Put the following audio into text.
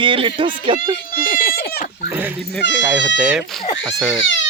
गेली ठसक्यात. काय होतंय असं.